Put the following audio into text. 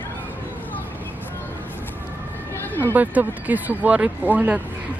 Бо в тебе такий суворий погляд.